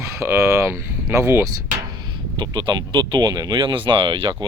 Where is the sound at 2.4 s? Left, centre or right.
Right.